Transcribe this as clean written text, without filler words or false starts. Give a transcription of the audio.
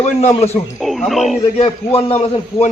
નામ લખ્યું છે. આમાં એની જગ્યાએ ફુવાનું નામ લખે ને ફુવાની.